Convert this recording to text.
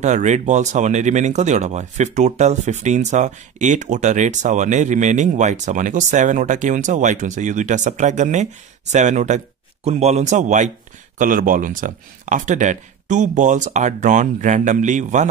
Red बल छ भने रिमेनिङ कतिवटा भयो? टोटल 15 छ, 8वटा रेड छ भने रिमेनिङ व्हाइट छ भनेको 7वटा के हुन्छ? व्हाइट हुन्छ। यो दुईटा सब्ट्र्याक्ट गर्ने, 7वटा कुन बल हुन्छ? व्हाइट कलर बल हुन्छ। After that, two balls are drawn randomly, one.